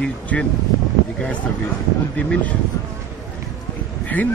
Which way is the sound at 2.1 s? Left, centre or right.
Centre.